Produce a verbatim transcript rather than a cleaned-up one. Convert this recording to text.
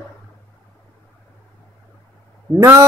No.